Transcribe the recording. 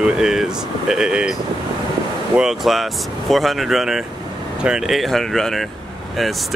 Is a world-class 400 runner turned 800 runner and is